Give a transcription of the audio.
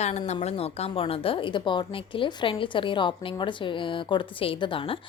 ആണ് നമ്മൾ നോക്കാൻ പോണത്. ഇത് ബോട്ട് നെക്കിൽ ഫ്രണ്ടിൽ ചെറിയൊരു ഓപ്പണിംഗ് കൂടെ കൊടുത്ത് ചെയ്തതാണ്.